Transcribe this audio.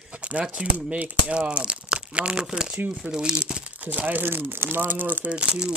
Not to make Modern Warfare 2 for the Wii, because I heard Modern Warfare 2